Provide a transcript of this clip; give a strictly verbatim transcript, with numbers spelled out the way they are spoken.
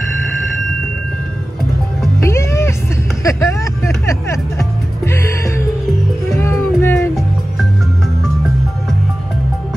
Yes! Oh man.